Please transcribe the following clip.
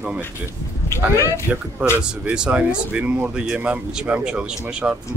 Kilometre. Hani yakıt parası vesairesi, benim orada yemem, içmem, çalışma şartım.